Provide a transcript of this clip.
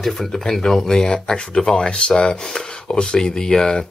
Different depending on the actual device. Obviously the